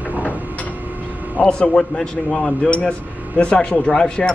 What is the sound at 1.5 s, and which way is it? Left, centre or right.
Speech, centre.